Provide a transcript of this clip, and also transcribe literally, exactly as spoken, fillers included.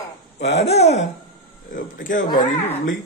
വാടാ, എവിടേക്കാ ബനിയന്റെ ഉള്ളി.